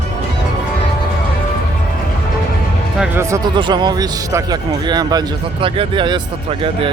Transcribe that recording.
Także co tu dużo mówić, tak jak mówiłem, będzie to tragedia, jest to tragedia.